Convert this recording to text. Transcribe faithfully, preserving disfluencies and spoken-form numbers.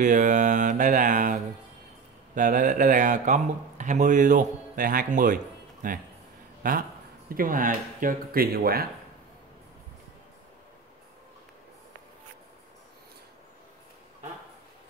Đây là, là đây, đây là có hai mươi luôn, đây hai con mười này. Đó, nói chung là chơi cực kỳ hiệu quả. Đó.